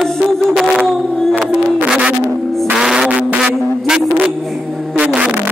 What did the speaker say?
Chose dans la vie, c'est du fric et.